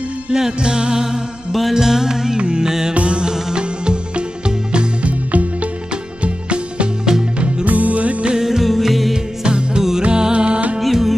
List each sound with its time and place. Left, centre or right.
0.3 s music: centre
1.7 s music: centre
2.9 s music: right
3.3 s music: centre
3.5 s music: right
5.3 s music: right
6.2 s music: right
7.1 s music: right
7.6 s music: right
8.6 s music: centre
9.1 s music: right
10.8 s music: centre